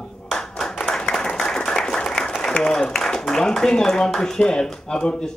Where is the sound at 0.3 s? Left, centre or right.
Centre.